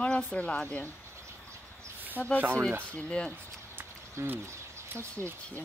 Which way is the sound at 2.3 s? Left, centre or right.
Right.